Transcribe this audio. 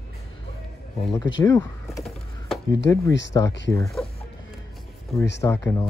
Well, look at you. You did restock here. Restocking all.